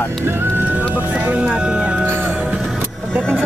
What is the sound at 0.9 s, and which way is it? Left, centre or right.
Speech, right.